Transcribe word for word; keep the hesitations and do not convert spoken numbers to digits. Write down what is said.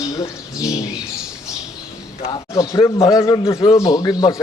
कपडे भरायचं दुसरं भोगीत बसायचं.